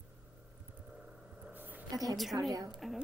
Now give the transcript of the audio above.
Okay, we gotta go.